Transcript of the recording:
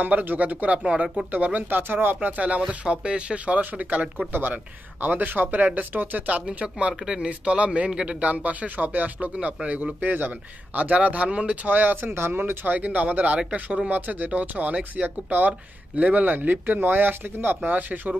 নাম্বারে যোগাযোগ করে আপনি অর্ডার করতে পারবেন। তাছাড়াও আপনারা চাইলে আমাদের শপে এসে সরাসরি কালেক্ট করতে পারেন। আমাদের শপের অ্যাড্রেসটা হচ্ছে চাঁদনি চক মার্কেটের নিচতলা, মেইন গেটের ডান পাশে। শপে আসলেও কিন্তু আপনারা এগুলো পেয়ে যাবেন। আর যারা ধানমন্ডি 6 আছেন, ধানমন্ডি 6 কিন্তু আমাদের আরেকটা শোরুম আছে, যেটা হচ্ছে অনেক্স ইয়াকুব টাওয়ার লেভেল 9, লিফটের 9 আসলে কিন্তু আপনারা সেই শোরুম।